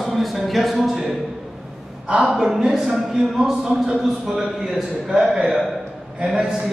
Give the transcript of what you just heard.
સંખ્યા શું છે? આ બંને સંકીર્ણો સમચતુષ્ફલકીય છે. કયા કયા? NiCl.